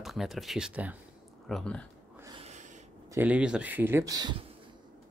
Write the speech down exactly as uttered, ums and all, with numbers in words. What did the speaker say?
Метров чистая, ровная. Телевизор Philips.